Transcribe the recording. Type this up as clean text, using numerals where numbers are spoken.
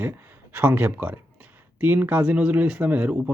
সংক্ষেপ করে। 3, কাজী নজরুল ইসলামের।